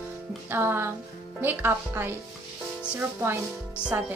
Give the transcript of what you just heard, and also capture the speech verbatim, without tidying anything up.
uh, makeup ay zero point seven.